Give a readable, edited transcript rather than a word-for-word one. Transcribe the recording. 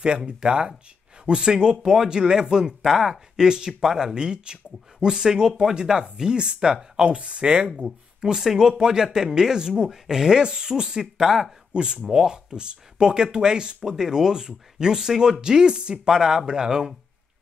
Enfermidade. O Senhor pode levantar este paralítico, o Senhor pode dar vista ao cego, o Senhor pode até mesmo ressuscitar os mortos, porque tu és poderoso. E o Senhor disse para Abraão: